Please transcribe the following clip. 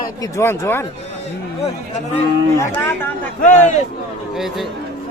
কি জোয়ান জোয়ান? এই যে।